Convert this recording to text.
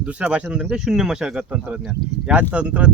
दुसऱ्या भाषेत म्हणतात की शून्य मशागत तंत्रज्ञान. या तंत्रज्ञान.